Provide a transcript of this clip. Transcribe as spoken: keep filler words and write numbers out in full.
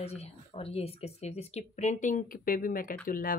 जी। और ये इसके स्लीव्स, इसकी प्रिंटिंग पे भी मैं कहती हूँ।